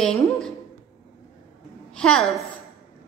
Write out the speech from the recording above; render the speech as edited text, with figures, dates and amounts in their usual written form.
Help.